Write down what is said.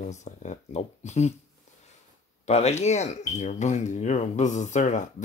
It's like, nope. But again, you're minding your own business, they're not.